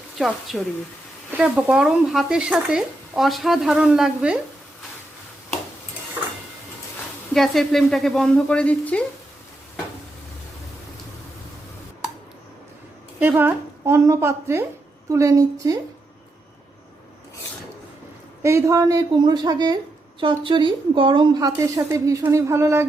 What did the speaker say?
চচ্চড়ি। এটা গরম ভাতের সাথে অসাধারণ লাগবে। গ্যাসের ফ্লেমটাকে বন্ধ করে দিচ্ছি। এবার অন্য পাত্রে তুলে নিচ্ছি। এই ধরনের কুমড়ো শাকের চচ্চড়ি গরম ভাতের সাথে ভীষণই ভালো লাগবে।